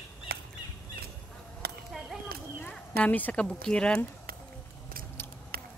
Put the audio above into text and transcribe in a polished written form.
Nami sa kabukiran.